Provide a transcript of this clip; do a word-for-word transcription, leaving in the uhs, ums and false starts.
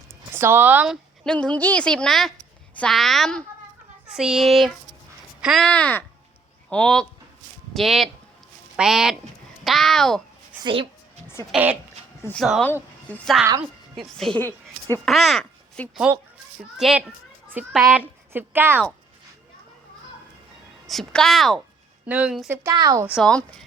สองหนึ่งถึงยี่สิบนะสาม สี่ ห้า หก เจ็ด แปดเก้าสิบสิบเอ็ดสิบสองสิบสามสิบสี่สิบห้าสิบหกสิบเจ็ดสิบแปดสิบเก้า สิบเก้าหนึ่งสิบเก้าสอง